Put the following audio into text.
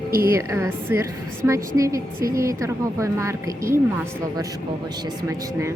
І сир смачний від цієї торгової марки, і масло вершкове ще смачне.